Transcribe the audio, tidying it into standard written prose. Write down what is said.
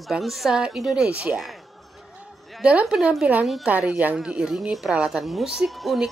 Bangsa Indonesia. Dalam penampilan tari yang diiringi peralatan musik unik.